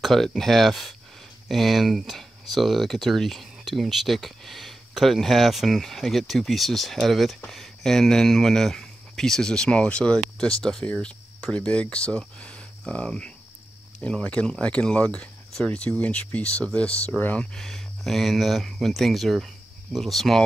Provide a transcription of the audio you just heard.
Cut it in half, and so like a 32-inch stick, cut it in half, and I get two pieces out of it. And then when the pieces are smaller, so like this stuff here is pretty big, so you know, I can lug a 32-inch piece of this around. And when things are a little smaller,